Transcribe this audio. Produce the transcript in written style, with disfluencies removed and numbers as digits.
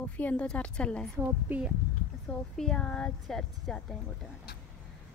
Sophia എന്തോ ചർച്ചല്ലേ? Sophia church ചാത്തൻകോട്ട കേട്ടോ.